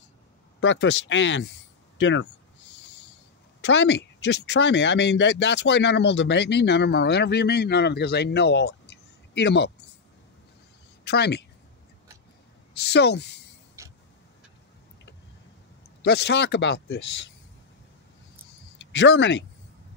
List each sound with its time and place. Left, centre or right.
0.6 s speech: left
3.6 s speech: left
11.1 s speech: left
12.7 s speech: left
13.8 s vehicle: centre
16.0 s speech: left
18.8 s speech: left